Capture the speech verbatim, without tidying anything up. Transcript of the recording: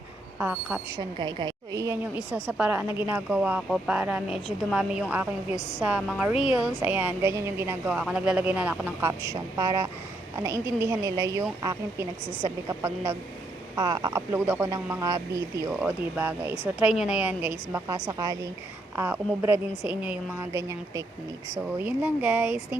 uh, caption guys. So, iyan yung isa sa paraan na ginagawa ko para medyo dumami yung aking views sa mga reels. Ayan, ganyan yung ginagawa ko. Naglalagay na lang ako ng caption para uh, naintindihan nila yung aking pinagsasabi kapag nag Uh, upload ako ng mga video, o diba guys. So try nyo na yan guys, baka sakaling uh, umubra din sa inyo yung mga ganyang technique. So yun lang guys. Thank